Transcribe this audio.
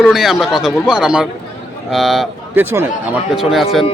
নিয়ে আমরা কথা বলবো। আর আমার পেছনে আছেন।